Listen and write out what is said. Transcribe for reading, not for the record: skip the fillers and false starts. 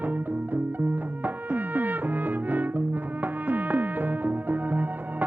(no speech)